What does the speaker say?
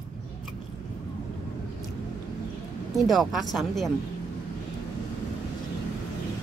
นี่ดอกผักสามเหลี่ยม